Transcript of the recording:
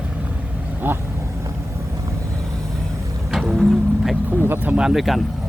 อ่ะ ดูแพ็คคู่ครับทำงานด้วยกัน